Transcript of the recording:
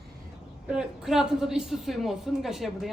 Böyle kıraatımızda da içli suyum olsun. Kaşıya burada.